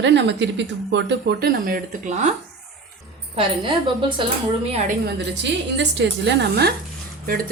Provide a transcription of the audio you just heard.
நம்ம திருப்பி போட்டு போட்டு நம்ம எடுத்துக்கலாம். பாருங்கள், பபுள்ஸ் எல்லாம் முழுமையாக அடங்கி வந்துருச்சு. இந்த ஸ்டேஜில் நம்ம எடுத்து.